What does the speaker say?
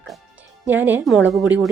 ഞാൻ മുളക് പൊടി കൂടി.